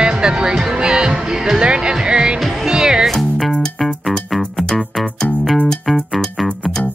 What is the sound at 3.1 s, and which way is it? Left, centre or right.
Music, centre.